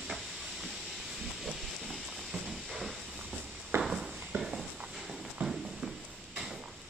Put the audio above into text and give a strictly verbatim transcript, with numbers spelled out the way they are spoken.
(no speech)